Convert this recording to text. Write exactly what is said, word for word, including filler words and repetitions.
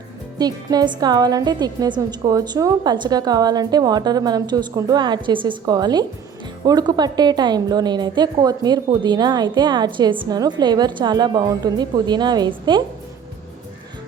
Thickness కావాలంటే thickness ఉంచుకోవచ్చు, పలచగా కావాలంటే వాటర్ మనం చూసుకుంటూ యాడ్ చేసేసుకోవాలి. ఉడుకు పట్టే టైంలో నేనైతే కొత్తిమీర, పుదీనా అయితే యాడ్ చేస్తున్నాను. ఫ్లేవర్ చాలా బాగుంటుంది పుదీనా వేస్తే.